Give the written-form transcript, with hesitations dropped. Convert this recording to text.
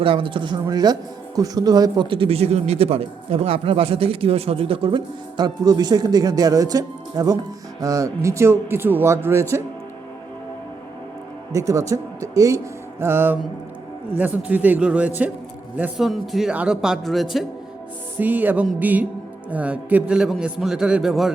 করে আমাদের ছোটো সোনামণিরা খুব সুন্দরভাবে প্রত্যেকটি বিষয় কিন্তু নিতে পারে এবং আপনার বাসা থেকে কীভাবে সহযোগিতা করবেন তার পুরো বিষয় কিন্তু এখানে দেওয়া রয়েছে এবং নিচেও কিছু ওয়ার্ড রয়েছে দেখতে পাচ্ছেন। তো এই লেসন 3-তে এগুলো রয়েছে। লেসন 3-র আরও পার্ট রয়েছে, সি এবং ডি ক্যাপিটাল এবং স্মল লেটারের ব্যবহার।